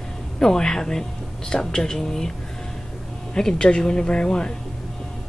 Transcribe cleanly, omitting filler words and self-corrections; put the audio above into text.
No, I haven't. Stop judging me. I can judge you whenever I want.